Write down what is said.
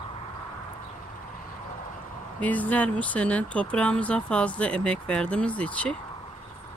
Bizler bu sene toprağımıza fazla emek verdiğimiz için.